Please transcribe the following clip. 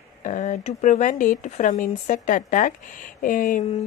To prevent it from insect attack,